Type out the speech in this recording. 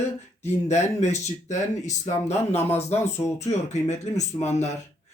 Dinden, mescitten, İslam'dan, namazdan soğutuyor kıymetli Müslümanlar.